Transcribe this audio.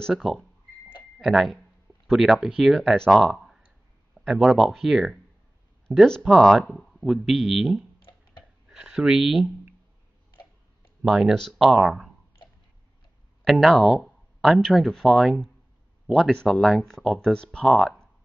Circle. And I put it up here as r. And what about here? This part would be 3 minus r. And now I'm trying to find what is the length of this part.